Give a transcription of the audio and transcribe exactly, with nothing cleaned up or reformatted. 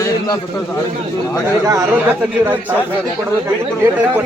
ಈಗ ಆರೋಗ್ಯ ಸಚಿವರಾಗಿ ತಾವು ಭೇಟಿ ಕೊಡಬೇಕಾಗಿತ್ತು, ಲೇಟಾಗಿ.